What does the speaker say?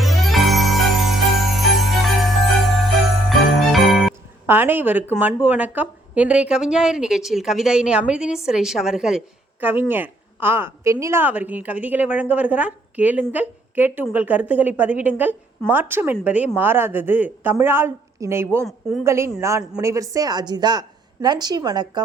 அனைவருக்கும் அன்பு வணக்கம். இன்றைய கவிஞாயிறு நிகழ்ச்சியில் கவிதையினை அமிழ்தினி சுரேஷ் அவர்கள் கவிஞர் ஆ. வெண்ணிலா அவர்களின் கவிதைகளை வழங்க வருகிறார். கேளுங்கள், கேட்டு உங்கள் கருத்துக்களை பதிவிடுங்கள். மாற்றம் என்பதே மாறாதது. தமிழால் இணைவோம். உங்களின் நான் முனைவர் சே. அஜிதா. நன்றி, வணக்கம்.